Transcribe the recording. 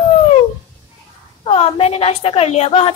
हाँ, मैंने नाश्ता कर लिया। बहुत।